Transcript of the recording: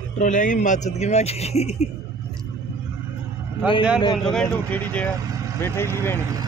ट्रोलिया की माचत की मैं की। ध्यान कौन जो उठेड़ी जे बैठे ही ली।